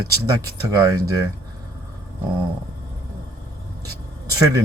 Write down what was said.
진단 키트가 이제 수혜를.